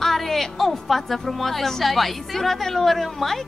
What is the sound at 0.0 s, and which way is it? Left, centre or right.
Speech, centre.